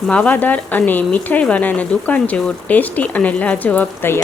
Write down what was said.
માવાદાર અને મીઠાઈવાળાના દુકાન જેવો ટેસ્ટી અને લાજવાબ તૈયાર.